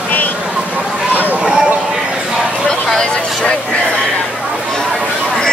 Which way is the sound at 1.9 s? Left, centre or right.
Centre.